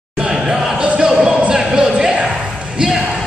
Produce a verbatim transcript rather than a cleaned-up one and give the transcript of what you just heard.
All right, let's go. Come on, Zach Phillips. Yeah. Yeah.